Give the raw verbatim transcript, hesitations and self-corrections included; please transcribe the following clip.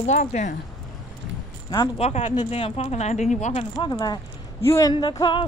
Walk down. Not to walk out in the damn parking lot, then you walk in the parking lot. You in the car.